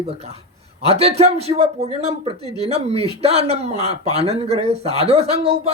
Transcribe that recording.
का आतिथ्यम शिव पूजनम प्रतिदिनम मिष्टान्नम पानन गृहे साधो संग।